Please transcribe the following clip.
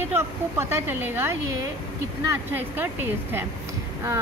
तो आपको पता चलेगा ये कितना अच्छा इसका टेस्ट है।